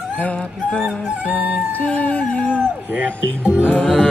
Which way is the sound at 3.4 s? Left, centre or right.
Right.